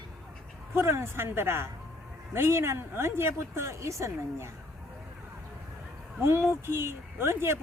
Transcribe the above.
푸른 산들아, 너희는 언제부터 있었느냐? 묵묵히 언제부터